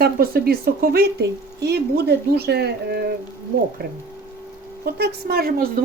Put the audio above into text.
Сам по собі соковитий і буде дуже мокрим. Отак смажимо з.